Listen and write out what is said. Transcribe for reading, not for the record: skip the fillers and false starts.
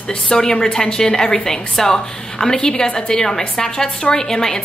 The sodium retention, everything. So I'm gonna keep you guys updated on my Snapchat story and my